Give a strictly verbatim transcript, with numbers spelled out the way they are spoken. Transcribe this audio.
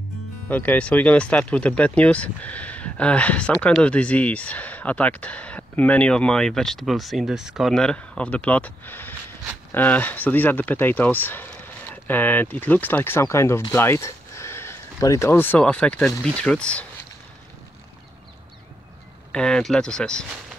Okay, so we're gonna start with the bad news. Uh, some kind of disease attacked many of my vegetables in this corner of the plot. Uh, so these are the potatoes, and it looks like some kind of blight, but it also affected beetroots and lettuces.